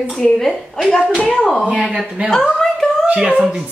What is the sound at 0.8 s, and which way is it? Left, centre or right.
Speech, centre.